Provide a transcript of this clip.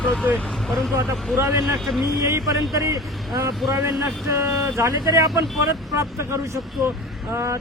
करतोय, परंतु आता पुरावे नष्ट, मी येईपर्यंत तरी पुरावे नष्ट झाले तरी आपण परत प्राप्त करू शकतो.